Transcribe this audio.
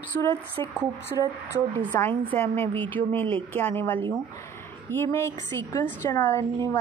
खूबसूरत से खूबसूरत जो डिज़ाइंस हैं मैं वीडियो में लेके आने वाली हूँ। ये मैं एक सीक्वेंस चलाने।